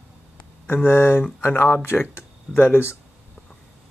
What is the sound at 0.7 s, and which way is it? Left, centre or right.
Speech, left.